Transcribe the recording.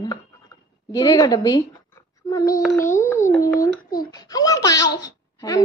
गिरेगा डब्बी। मम्मी नहीं। Hello guys.